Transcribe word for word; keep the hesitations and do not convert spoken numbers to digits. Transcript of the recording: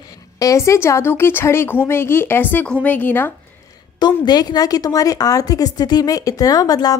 ऐसे जादू की छड़ी घूमेगी, ऐसे घूमेगी ना, तुम देखना कि तुम्हारी आर्थिक स्थिति में इतना बदलाव।